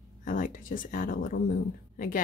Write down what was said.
I like to just add a little moon. Again,